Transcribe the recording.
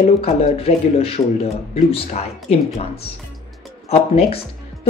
Yellow-colored regular shoulder Blue Sky implants. Up next, the